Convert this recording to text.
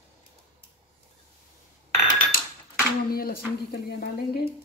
अब हम ये लहसुन की कलियां डालेंगे।